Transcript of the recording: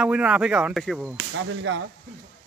उनीहरू आफै कहाँ हो? के भयो? काफेल कहाँ हो?